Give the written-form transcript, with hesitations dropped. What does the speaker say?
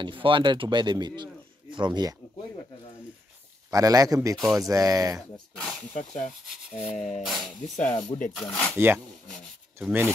400 to buy the meat from here. But I like him because In fact, this is a good example. Yeah, to many.